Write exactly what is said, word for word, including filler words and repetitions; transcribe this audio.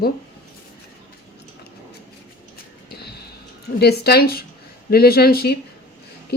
Destined relationship.